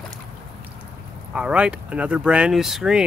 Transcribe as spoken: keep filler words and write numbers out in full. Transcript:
All right, another brand new screen.